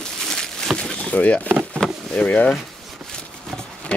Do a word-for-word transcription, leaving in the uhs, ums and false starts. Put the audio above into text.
So yeah, there we are.